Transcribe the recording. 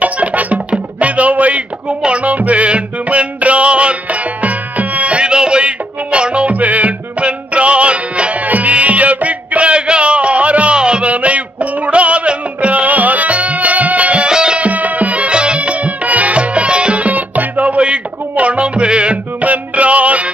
விதவைக்கு மனம் வேண்டுமென்றார், விதவைக்கு மனம் வேண்டுமென்றார், தீய விக்கிரக ஆராதனை கூடாதென்றார். விதவைக்கு மனம் வேண்டுமென்றார்.